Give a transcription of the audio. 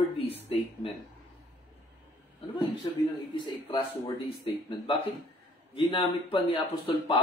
Statement. Ano ba ibig sabihin ng it is a trustworthy statement? Bakit ginamit pa ni Apostol